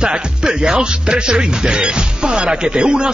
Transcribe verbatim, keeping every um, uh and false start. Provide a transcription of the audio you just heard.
Hashtag Pegaos trece veinte para que te unas.